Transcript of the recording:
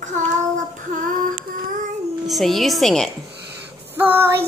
Call upon So you sing it. For.